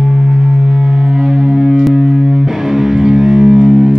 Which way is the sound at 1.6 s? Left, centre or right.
Centre.